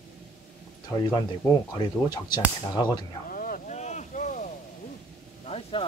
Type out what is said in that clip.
더 일관되고 거리도 적지 않게 나가거든요.